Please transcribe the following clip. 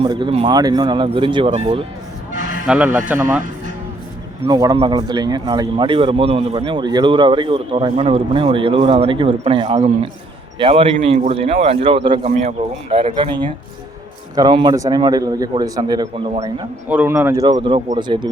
இருக்குது. மாடு இன்னும் நல்லா விரிஞ்சு வரும்போது நல்ல லட்சணமாக இன்னும் உடம்பு அகலத்துலைங்க. நாளைக்கு மடி வரும்போது வந்து பார்த்திங்கன்னா ஒரு 70 ரூபா வரைக்கும் ஒரு தோராயமான விற்பனை, ஒரு 70 ரூபா வரைக்கும் விற்பனை ஆகுங்க. வியாபாரிக்கு நீங்கள் கொடுத்தீங்கன்னா ஒரு 5 ரூபா 10 ரூபா கம்மியாக போகும். டைரெக்டாக நீங்கள் கறவை மாடு சினை மாடுகள் விற்கக்கூடிய சந்தையில் கொண்டு போனீங்கன்னா ஒரு இன்னும் 5 ரூபா 10 ரூபா கூட சேர்த்து.